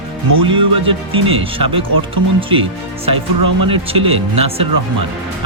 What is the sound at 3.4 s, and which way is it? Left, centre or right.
Speech, right.